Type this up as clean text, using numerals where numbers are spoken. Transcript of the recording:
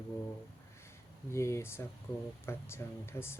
vo. Ye sakko paccaṃ